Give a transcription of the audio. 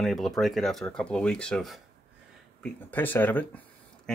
Unable to break it after a couple of weeks of beating the piss out of it.